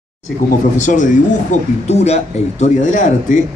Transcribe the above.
Como profesor de dibujo, pintura e historia del arte.